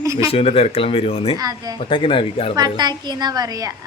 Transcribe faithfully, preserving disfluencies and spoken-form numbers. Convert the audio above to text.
വിഷുവിന്റെ തിരക്കെല്ലാം വരുമെന്ന്. അതെ. പട്ടാക്കിനാ. പട്ടാക്കി എന്നാ പറയാ.